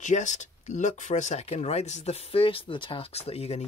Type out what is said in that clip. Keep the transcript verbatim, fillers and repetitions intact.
Just look for a second, right? This is the first of the tasks that you're gonna